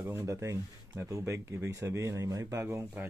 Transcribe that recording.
Bagong dating na tubig, ibig sabihin ay may bagong project.